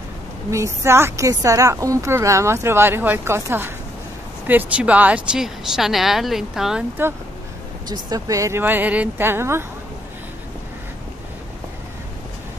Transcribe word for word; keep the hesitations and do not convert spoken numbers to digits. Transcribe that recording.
Mi sa che sarà un problema trovare qualcosa per cibarci. Chanel intanto, giusto per rimanere in tema.